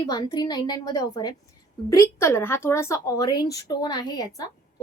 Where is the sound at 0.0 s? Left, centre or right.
Centre.